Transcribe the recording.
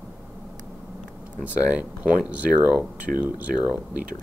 And say 0.020 liters.